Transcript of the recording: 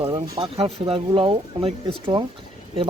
এবং পাখার ফেদারগুলোও অনেক স্ট্রং। এর।